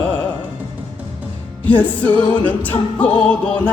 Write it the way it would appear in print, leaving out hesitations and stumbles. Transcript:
예수는 참 포도나무.